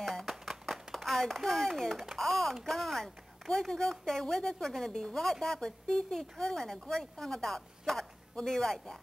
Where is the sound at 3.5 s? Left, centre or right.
Centre.